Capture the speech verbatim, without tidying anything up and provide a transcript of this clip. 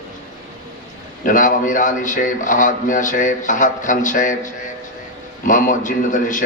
জনাব আমির আলী সাহেব, আহাদ মিয়া সাহেব, আহাদ খান সাহেব, মোহাম্মদ জিন্নুত আলী সাহেব।